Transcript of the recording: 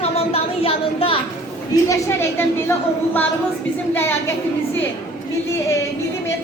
Komandanın yanında birləşərəkdən belə oğullarımız bizim ləyaqətimizi, milli.